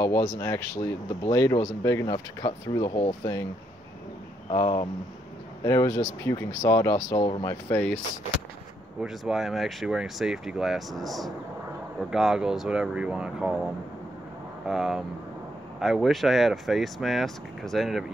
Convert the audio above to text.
Wasn't actually, the blade wasn't big enough to cut through the whole thing. And it was just puking sawdust all over my face, which is why I'm actually wearing safety glasses or goggles, whatever you want to call them. I wish I had a face mask, because I ended up